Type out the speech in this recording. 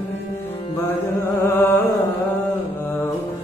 বাজাও।